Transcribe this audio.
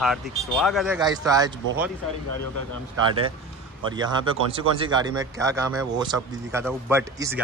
हार्दिक स्वागत है गाइस। तो आज बहुत ही सारी गाड़ियों का काम स्टार्ट है और यहाँ पे कौन सी कौन सी गाड़ी में क्या काम है वो सब भी दिखाता हूँ। बट इस